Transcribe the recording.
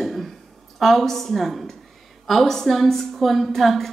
Ausland, Auslandskontakte.